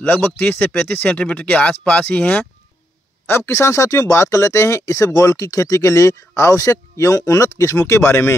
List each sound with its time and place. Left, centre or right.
0.0 s speech: left
3.3 s speech: left